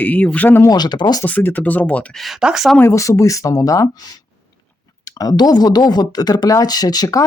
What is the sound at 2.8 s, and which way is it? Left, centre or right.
Speech, left.